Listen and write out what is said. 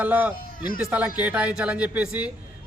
ఇంటి స్థలం కేటాయించాలని చెప్పేసి.